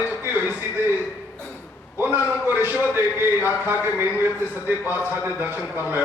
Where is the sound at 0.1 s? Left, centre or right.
Right.